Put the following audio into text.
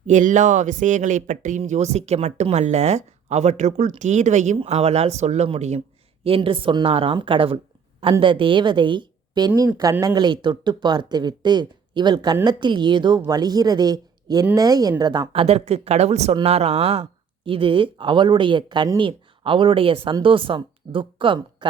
எல்லா விஷயங்களை பற்றியும் யோசிக்க மட்டுமல்ல, அவற்றுக்குள் தீர்வையும் அவளால் சொல்ல முடியும் என்று சொன்னாராம் கடவுள். அந்த தேவதை பெண்ணின் கன்னங்களை தொட்டு பார்த்துவிட்டு, இவள் கன்னத்தில் ஏதோ வழிகிறதே, என்ன என்றதாம். அதற்கு கடவுள் சொன்னாராம், இது அவளுடைய கண்ணீர், அவளுடைய சந்தோஷம், துக்கம்.